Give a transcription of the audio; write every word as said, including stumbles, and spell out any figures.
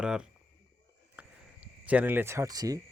চ্যানেলে ছাড়ছি।